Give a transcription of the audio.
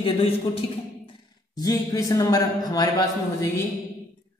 दे दो इसको, ठीक है। ये इक्वेशन नंबर हमारे पास में हो जाएगी।